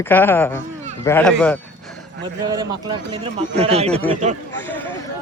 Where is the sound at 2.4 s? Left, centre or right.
Centre.